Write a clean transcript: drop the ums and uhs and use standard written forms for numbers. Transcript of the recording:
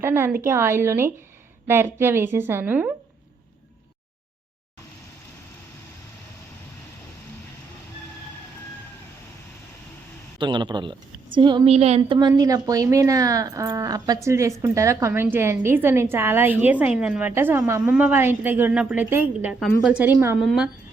నేను అందుకే ఆయిల్లోనే డైరెక్ట్గా వేసేసాను. మొత్తం కనపడాల. సో మీలో ఎంతమంది ఇలా పొయ్యి మీద అప్పచ్చులు చేసుకుంటారో కామెంట్ చేయండి. సో నేను చాలా ఇయర్స్ అయిందనమాట. సో మా అమ్మమ్మ వాళ్ళ ఇంటి దగ్గర ఉన్నప్పుడైతే కంపల్సరీ మా అమ్మమ్మ